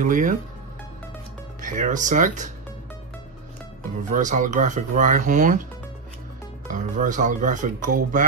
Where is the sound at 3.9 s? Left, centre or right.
Centre.